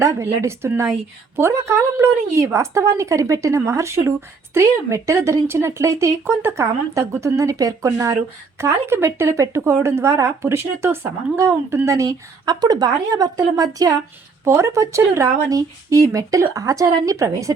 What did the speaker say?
వెల్లడిస్తున్నాయి. పూర్వకాలంలోని ఈ వాస్తవాన్ని కనిపెట్టిన మహర్షులు స్త్రీలు మెట్టెలు ధరించినట్లయితే కొంత కామం తగ్గుతుందని పేర్కొన్నారు. కాలికి మెట్టెలు పెట్టుకోవడం ద్వారా పురుషునితో సమంగా ఉంటుందని, అప్పుడు భార్యాభర్తల మధ్య పోరపొచ్చలు రావని ఈ మెట్టెలు ఆచారాన్ని.